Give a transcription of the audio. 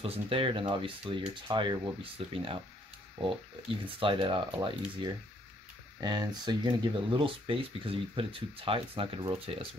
Wasn't there, then obviously your tire will be slipping out. Well, you can slide it out a lot easier. And so you're going to give it a little space because if you put it too tight, it's not going to rotate as